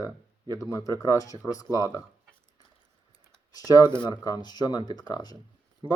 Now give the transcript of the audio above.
Я думаю, при кращих розкладах. Ще один аркан, що нам підкаже?